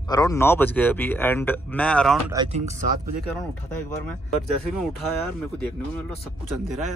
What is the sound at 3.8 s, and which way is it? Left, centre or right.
Speech, centre.